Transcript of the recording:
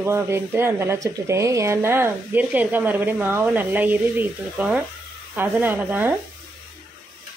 அப்படின்ட்டு அந்தளவு சுட்டுட்டேன். ஏன்னா இருக்க இருக்க மறுபடியும் மாவு நல்லா இறுவிக்கிட்டு இருக்கும், அதனால தான்.